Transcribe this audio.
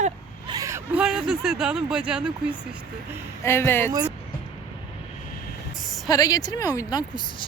Bu arada Seda'nın bacağına kuş sıçtı. Evet. Para getirmiyor muydu lan kuş?